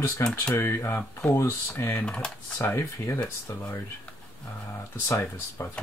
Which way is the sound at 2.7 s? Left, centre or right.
Left.